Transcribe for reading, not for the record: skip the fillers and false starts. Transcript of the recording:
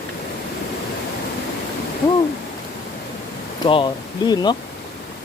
ก็ลื่นเนาะ